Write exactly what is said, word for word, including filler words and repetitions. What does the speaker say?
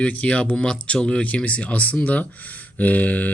Diyor ki ya bu mat çalıyor, kimisi aslında e,